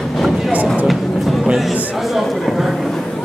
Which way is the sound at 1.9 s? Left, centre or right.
Centre.